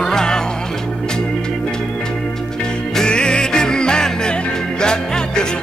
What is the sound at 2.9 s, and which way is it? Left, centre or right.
Music, left.